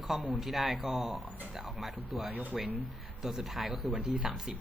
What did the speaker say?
ข้อมูลที่ได้ก็จะออกมาทุกตัวยกเว้นตัวสุดท้ายก็คือวันที่ 30